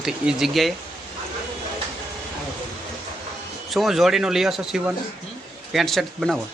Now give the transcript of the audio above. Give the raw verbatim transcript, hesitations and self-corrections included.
તો એ જગ્યાએ શું જોડીનું લઈ આવશો સીવવાનું? પેન્ટ શર્ટ બનાવો.